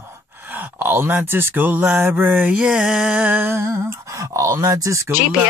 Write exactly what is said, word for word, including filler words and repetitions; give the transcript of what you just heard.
All night disco library, yeah. All night disco G P S.